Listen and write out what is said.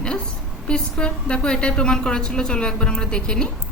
P square. দেখো, এটাই প্রমাণ করা ছিল। চলো একবার আমরা দেখে নিই।